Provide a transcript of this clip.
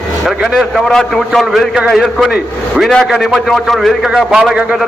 గణేష్ నవరాత్రి ఉత్సవాలను వేదికగా చేసుకొని, వినాయక నిమజ్జనోత్సవం వేదికగా బాలగంగాధర.